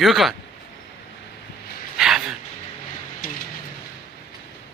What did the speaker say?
Gökhan. Ne yapıyorsun?